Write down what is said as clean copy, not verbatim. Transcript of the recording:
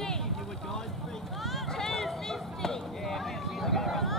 You were guys, 250.